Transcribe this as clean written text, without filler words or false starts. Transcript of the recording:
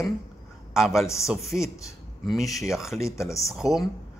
אבל סופית מי שיחליט על הסכום.